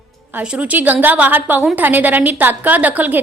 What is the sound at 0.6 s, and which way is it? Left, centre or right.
A woman's voice, right.